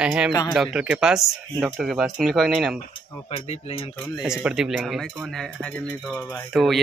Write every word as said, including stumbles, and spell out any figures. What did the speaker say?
आए हैं डॉक्टर के पास, डॉक्टर के पास तुम लिखोगे नहीं नाम? वो प्रदीप लेंगे, हम थोड़ा। अच्छा, प्रदीप लेंगे। कौन है हजमी बाबा। तो ये।